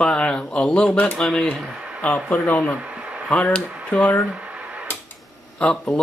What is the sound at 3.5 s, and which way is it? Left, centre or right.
Speech, left.